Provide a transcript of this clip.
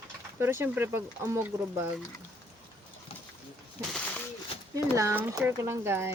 Pero syempre, pag umog ro bag. Yun lang, share ko lang, guys.